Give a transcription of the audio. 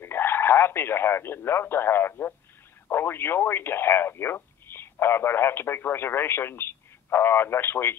Happy to have you. Love to have you. Overjoyed to have you. But I have to make reservations next week.